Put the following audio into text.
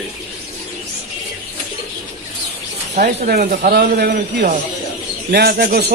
সাইজটা দেখেন তো, খারাপ হলে দেখেন কি হয়।